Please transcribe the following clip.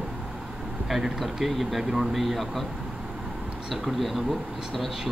Edit करके ये background में ये आपका सर्किट जो है ना वो इस तरह शो।